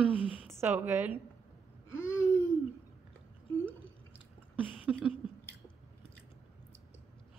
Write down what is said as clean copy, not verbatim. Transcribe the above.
So good.